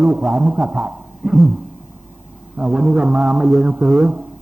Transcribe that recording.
ลูกหลานมุขถัก วันนี้ก็มาไม่เรียนหนังสือ